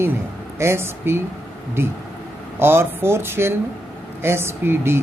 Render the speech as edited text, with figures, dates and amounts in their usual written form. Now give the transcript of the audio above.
है SPD, और fourth shell में SPD।